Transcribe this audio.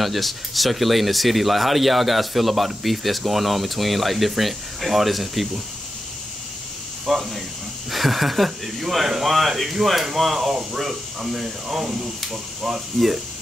Just circulating the city. Like, how do y'all guys feel about the beef that's going on between like different artists and people? Fuck niggas, man. If you ain't mine off rip, I mean, I don't give a fuck about you. Yeah.